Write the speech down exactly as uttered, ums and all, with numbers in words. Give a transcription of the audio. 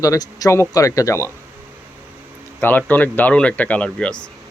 অনেক চমৎকার একটা জামা, কালারটা অনেক দারুণ একটা কালার ভিউয়ার্স।